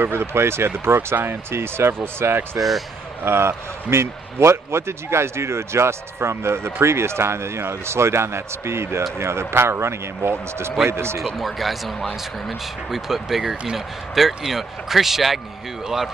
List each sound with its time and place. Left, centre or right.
0.0 s speech: right
1.1 s speech: right
1.5 s speech: right
11.3 s speech: centre